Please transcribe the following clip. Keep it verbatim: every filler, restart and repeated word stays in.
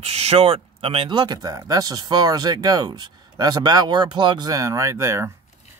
Short. I mean, look at that. That's as far as it goes. That's about where it plugs in right there.